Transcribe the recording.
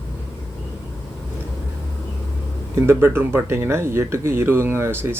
இந்த பெட்ரூம் பார்த்தீங்கன்னா 8க்கு 20ங்க சைஸ்.